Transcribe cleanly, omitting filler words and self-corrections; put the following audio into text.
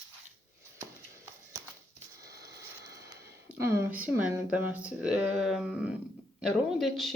О, сімейне там родичі.